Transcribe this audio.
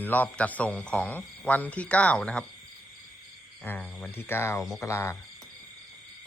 รอบจัดส่งของวันที่ 9 นะครับ วันที่ 9 มกรา